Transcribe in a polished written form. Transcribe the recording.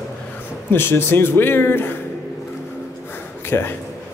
This shit seems weird. Okay.